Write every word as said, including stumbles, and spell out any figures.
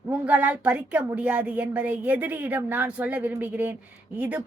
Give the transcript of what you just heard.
உங்களால் பறிக்க முடியாது என்பதை எதிரியிடம் நான் சொல்ல விரும்புகிறேன். இது.